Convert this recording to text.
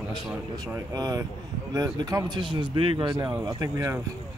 That's right. That's right. The competition is big right now. I think we have